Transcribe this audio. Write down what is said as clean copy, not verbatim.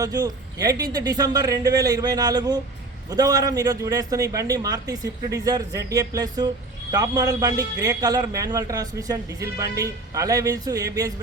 రోజు 18th December 2024 బుధవారం. ఈరోజు విడేస్తున్న ఈ బండి Maruti Swift Dzire ZA plus top model బండి, grey colour, manual transmission, diesel బండి, alloy wheels, ABS.